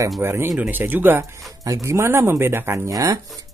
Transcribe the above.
Firmware-nya Indonesia juga. Nah, gimana membedakannya?